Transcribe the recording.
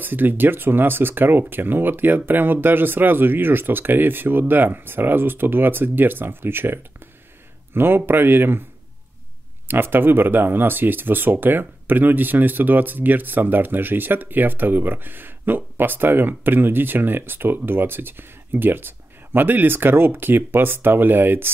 Ли Герц у нас из коробки? Ну вот я прям вот даже сразу вижу, что скорее всего да, сразу 120 Гц нам включают. Но проверим. Автовыбор, да, у нас есть высокая, принудительный 120 Гц, стандартная 60 и автовыбор. Ну, поставим принудительный 120 Гц. Модель из коробки поставляется.